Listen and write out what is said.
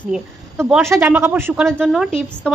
নিয়ে। তো বর্ষা জামা কাপড় শুকানোর জন্য টিপস।